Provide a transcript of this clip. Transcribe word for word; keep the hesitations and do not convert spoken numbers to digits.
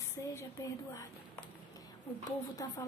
Seja perdoado. O povo está falando.